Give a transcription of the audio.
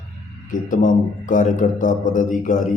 के तमाम कार्यकर्ता, पदाधिकारी।